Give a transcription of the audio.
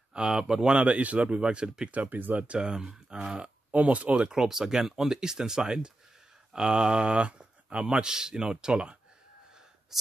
But one other issue that we've actually picked up is that almost all the crops, again, on the eastern side, are much, taller.